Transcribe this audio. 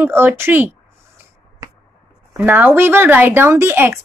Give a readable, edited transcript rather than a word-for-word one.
A tree. Now we will write down the X.